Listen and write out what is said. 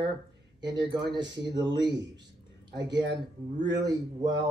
And you're going to see the leaves. Again, really well.